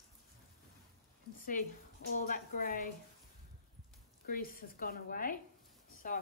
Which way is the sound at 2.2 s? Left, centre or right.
Left.